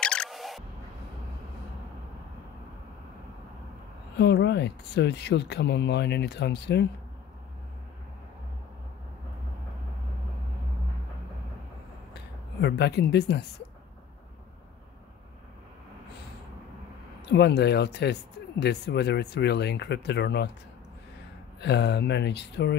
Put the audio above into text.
Alright, so it should come online anytime soon. We're back in business. One day I'll test this, whether it's really encrypted or not. Manage storage.